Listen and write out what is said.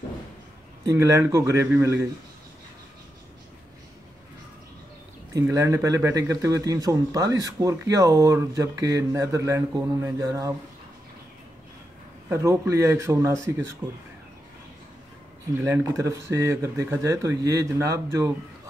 England को gravy मिल गई। England ने पहले बैटिंग करते हुए 339 स्कोर किया और जबकि नीदरलैंड को उन्होंने जनाब रोक लिया 179 के स्कोर पे। इंग्लैंड की तरफ से अगर देखा जाए तो ये जनाब जो।